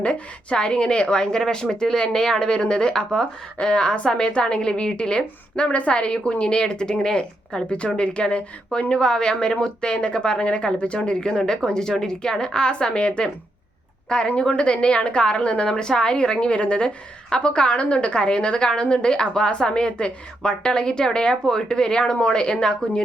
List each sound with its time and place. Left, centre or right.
0.5 s speech: left